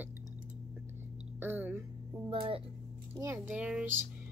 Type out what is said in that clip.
But yeah, there's